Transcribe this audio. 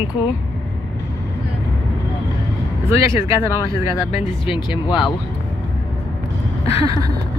Zuzia się zgadza, mama się zgadza, będzie z dźwiękiem, wow.